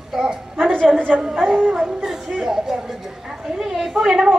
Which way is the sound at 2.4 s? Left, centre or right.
Centre.